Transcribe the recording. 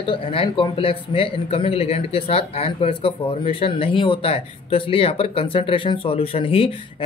तो anion complex में incoming ligand के साथ आयन पेयर्स का फॉर्मेशन नहीं होता है, तो इसलिए यहाँ पर कंसंट्रेशन सॉल्यूशन ही।